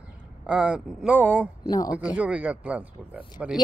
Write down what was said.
No. No, okay. Because you already got plans for that. But if